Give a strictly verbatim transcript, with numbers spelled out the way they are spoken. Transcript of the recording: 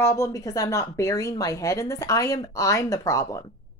Problem because I'm not burying my head in this. I am, I'm the problem.